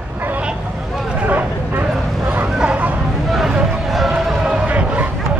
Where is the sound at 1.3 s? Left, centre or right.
Right.